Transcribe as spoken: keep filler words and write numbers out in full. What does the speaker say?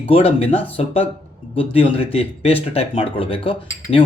ಗೋಡಂಬಿನ ಸ್ವಲ್ಪ ಗುದ್ದಿ ಒಂದು ರೀತಿ ಪೇಸ್ಟ್ ಟೈಪ್ ಮಾಡ್ಕೊಳ್ಬೇಕು ನೀವು.